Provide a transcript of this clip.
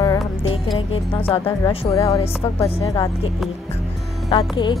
हम देख रहे हैं कि इतना ज़्यादा रश हो रहा है और इस वक्त बज रहे हैं रात के 1।